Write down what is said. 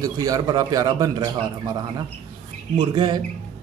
देखो यार, बड़ा प्यारा बन रहा है हार हमारा, है ना? मुर्गा है।